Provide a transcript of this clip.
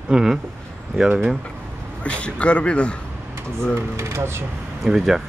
Я да видим. Ще карбида. Видях.